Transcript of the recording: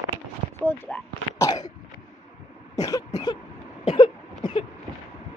सोच रहा।